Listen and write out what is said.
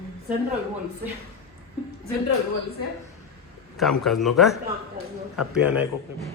General hall છે, general hall છે. કામકાજનો કા? કામકાજનો. આ પેન આ કોકને.